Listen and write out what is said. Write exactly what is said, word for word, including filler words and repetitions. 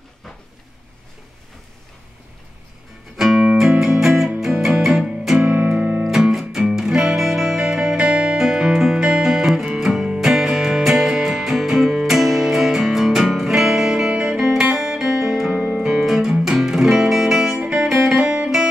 (no speech)